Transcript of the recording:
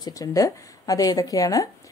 വെച്ചിട്ടുണ്ട്. അത് ഏതൊക്കെയാണ്?